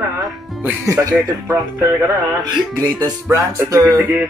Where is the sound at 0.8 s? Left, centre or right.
Right.